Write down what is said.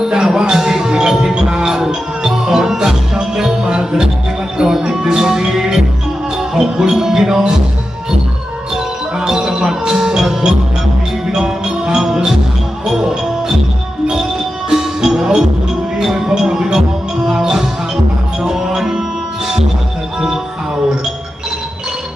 เจ้าว่าที่กับทีมงานสอนจากน้ำเล็กมาแสดงที่วัดดอนในคืนวันนี้ ขอบคุณพี่น้อง ชาวจังหวัดปทุมธานีพี่น้องชาวอำเภอสามโคก แล้วคืนนี้ไปพบกับพี่น้องชาววัดทางปากน้อย จังหวัดฉะเชิงเทรา